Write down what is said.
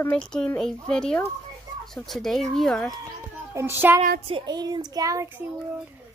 Making a video. So today we are, and shout out to Aiden's Galaxy World.